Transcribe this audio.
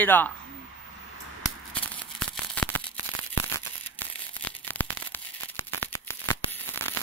Da.